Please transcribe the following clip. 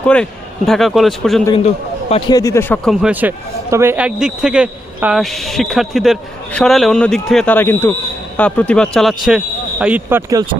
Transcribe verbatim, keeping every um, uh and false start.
করে ঢাকা কলেজ পর্যন্ত কিন্তু পাঠিয়ে দিতে সক্ষম হয়েছে। তবে একদিক থেকে শিক্ষার্থীদের সরালে অন্য দিক থেকে তারা কিন্তু প্রতিবাদ চালাচ্ছে, ইটপাটকেল।